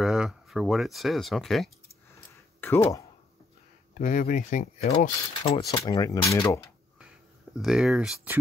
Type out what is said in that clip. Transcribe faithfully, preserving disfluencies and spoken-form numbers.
Uh, for what it says. Okay, cool. Do I have anything else? How about something right in the middle? There's two.